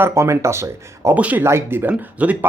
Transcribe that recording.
Comment আসে। অবশ্যই like দিবেন। যদি।